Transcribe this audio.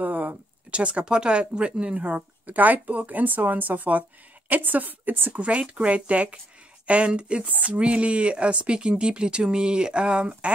Cheska Potter had written in her guidebook, and so on and so forth. It's a great, great deck, and it's really speaking deeply to me.